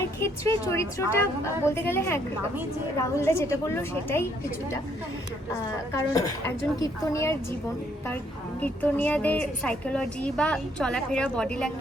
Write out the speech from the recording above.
ক্ষেত্রে চরিত্রটা বলতে গেলে হ্যাঁ, রাহুলদা যেটা বললো সেটাই কিছুটা, কারণ একজন কীর্তনিয়ার জীবন, তার কীর্তনিয়াদের সাইকোলজি বা চলাফেরা, বডি ল্যাঙ্গুয়েজ।